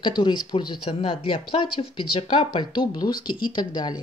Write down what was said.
Которые используются для платьев, пиджака, пальто, блузки и так далее.